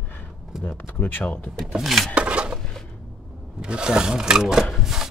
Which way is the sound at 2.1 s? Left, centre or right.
Right.